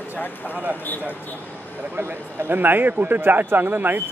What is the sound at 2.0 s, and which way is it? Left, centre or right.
A man's voice, right.